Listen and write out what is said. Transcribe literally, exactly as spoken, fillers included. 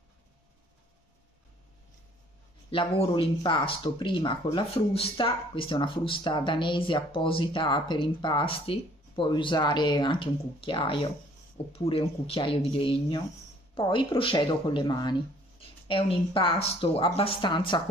Lavoro l'impasto prima con la frusta, questa è una frusta danese apposita per impasti, puoi usare anche un cucchiaio oppure un cucchiaio di legno. Poi procedo con le mani. È un impasto abbastanza